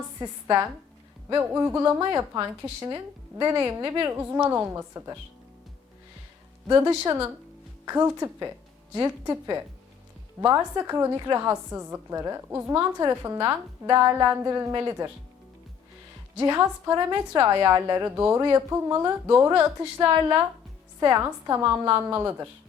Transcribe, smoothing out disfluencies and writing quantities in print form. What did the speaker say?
Sistem ve uygulama yapan kişinin deneyimli bir uzman olmasıdır. Danışanın kıl tipi, cilt tipi, varsa kronik rahatsızlıkları uzman tarafından değerlendirilmelidir. Cihaz parametre ayarları doğru yapılmalı, doğru atışlarla seans tamamlanmalıdır.